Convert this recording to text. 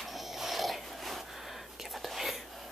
Give it to me. Give it to me.